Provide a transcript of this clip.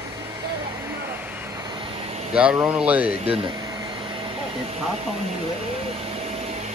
Got her on the leg, didn't it? It popped on your leg?